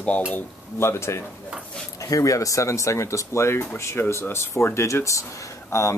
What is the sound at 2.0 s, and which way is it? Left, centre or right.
Speech, left.